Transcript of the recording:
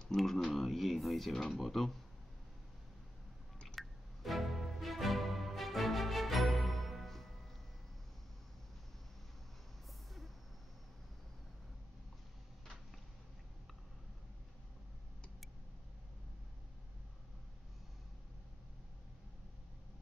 Нужно ей найти работу.